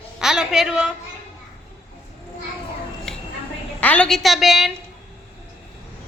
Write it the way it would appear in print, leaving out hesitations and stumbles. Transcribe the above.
હાલો ફેરવો. હાલો ગીતાબેન.